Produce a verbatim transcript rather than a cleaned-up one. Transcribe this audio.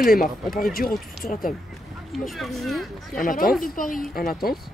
Neymar, on parie dix euros tout sur la table. Moi, je parie rien. C'est haram En attente. De parier. En attente.